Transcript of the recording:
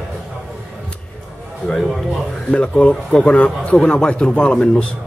Hyvä juttu. Meillä on kokonaan vaihtunut valmennus.